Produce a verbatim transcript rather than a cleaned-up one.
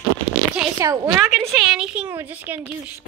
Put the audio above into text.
Okay, so we're not gonna say anything. We're just gonna do.